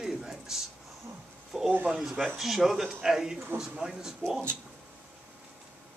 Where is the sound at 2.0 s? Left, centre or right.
Centre.